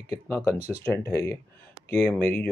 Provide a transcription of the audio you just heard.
कितना कंसिस्टेंट है ये कि मेरी जो।